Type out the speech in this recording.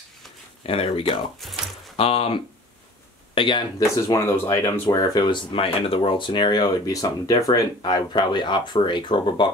And there we go. Again, this is one of those items where if it was my end of the world scenario, it'd be something different. I would probably opt for a Cobra.